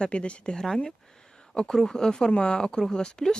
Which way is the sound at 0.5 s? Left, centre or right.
Centre.